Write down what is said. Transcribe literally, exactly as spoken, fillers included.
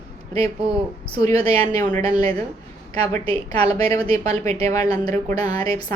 రేపు సూర్యోదయాన్నే ఉండడం లేదు కాబట్టి కాలభైరవ దీపాలు పెట్టే వాళ్ళందరూ కూడా రేపు.